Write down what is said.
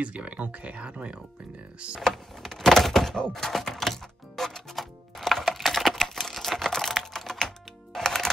Giving. Okay, how do I open this? Oh.